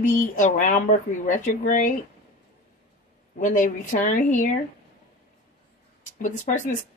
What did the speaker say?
Be around Mercury retrograde when they return here. But this person is